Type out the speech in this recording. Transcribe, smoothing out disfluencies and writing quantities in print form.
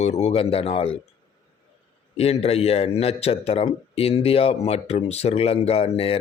உகந்த நாள். இன்றைய நட்சத்திரம் இந்தியா மற்றும் ஸ்ரீலங்கா நேர.